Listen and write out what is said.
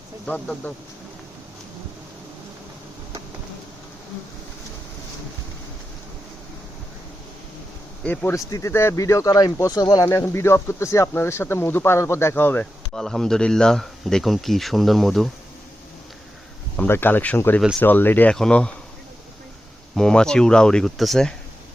ধর ধর ধর। এই পরিস্থিতিতে ভিডিও করা ইম্পসিবল। আমি এখন ভিডিও অফ করতেছি, আপনাদের সাথে মধু পাড়ার পর দেখা হবে। আলহামদুলিল্লাহ, দেখুন কি সুন্দর মধু আমরা কালেকশন করে ফেলছি অলরেডি। এখনো মৌমাছি উড়াউড়ি করতেছে।